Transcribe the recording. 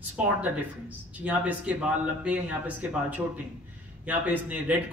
Spot the difference. यहाँ पे इसके बाल लंबे हैं, यहाँ पे इसके बाल छोटे हैं, यहाँ पे इसने रेड।